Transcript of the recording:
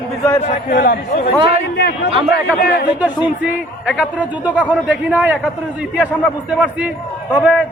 বিজয়ের সাক্ষী হলাম। ভাই, আমরা ৭১-এর যুদ্ধ শুনছি, ৭১-এর যুদ্ধ কখনো দেখি নাই, ৭১-এর ইতিহাস আমরা বুঝতে পারছি। তবে।